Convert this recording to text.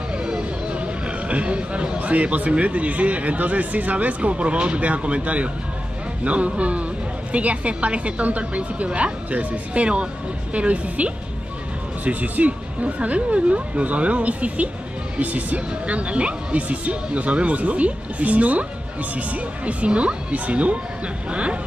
Sí, posiblemente sí. Entonces, si sabes, como por favor deja comentario, ¿no? Sí, ya se parece tonto al principio, ¿verdad? Sí. Pero, ¿y si sí? Sí. No sabemos, ¿no? No sabemos. ¿Y si sí? ¿Y si sí? Ándale. ¿Y si sí? No sabemos, ¿no? ¿Sí? ¿Y si no? ¿Y si sí? ¿Y si no? ¿Y si no? Ajá.